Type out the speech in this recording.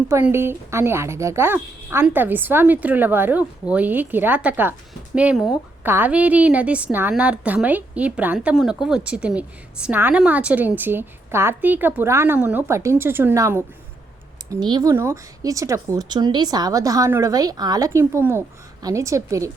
పండి అని అడగగా అంత విశ్వామిత్రుల వారు, ఓయి కిరాతక, మేము కావేరీ నది స్నానార్థమై ఈ ప్రాంతమునకు వచ్చితిమి. స్నానమాచరించి కార్తీక పురాణమును పఠించుచున్నాము. నీవును ఇచ్చట కూర్చుండి సావధానుడవై ఆలకింపుము అని చెప్పిరి.